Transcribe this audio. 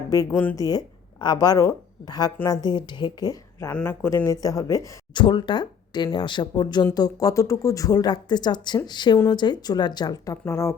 বেগুন দিয়ে আবারও ঢাকনা দিয়ে ঢেকে রান্না করে নিতে হবে। ঝোলটা টেনে আসা পর্যন্ত কতটুকু ঝোল রাখতে চাচ্ছেন সে অনুযায়ী চুলার জালটা আপনারা।